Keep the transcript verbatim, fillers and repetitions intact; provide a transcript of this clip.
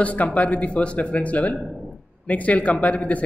First compare with the first reference level. Next I'll compare with the